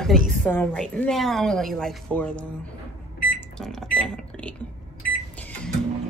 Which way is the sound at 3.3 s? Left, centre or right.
Centre.